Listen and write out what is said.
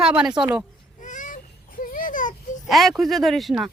খাবানে চলো। এই খুঁজে ধরিস না।